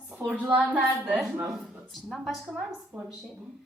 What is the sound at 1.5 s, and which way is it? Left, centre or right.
A woman's voice, centre.